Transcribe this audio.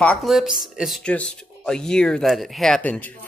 Apocalypse is just a year that it happened.